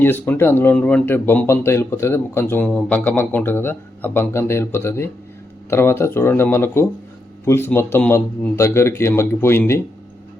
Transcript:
చేసుకుంటే అందులో ఉన్నటువంటి బంప్ అంతా వెళ్ళిపోతుంది. కొంచెం బంక బంక ఉంటుంది కదా, ఆ బంక అంతా వెళ్ళిపోతుంది. తర్వాత చూడండి, మనకు పులుసు మొత్తం దగ్గరికి మగ్గిపోయింది.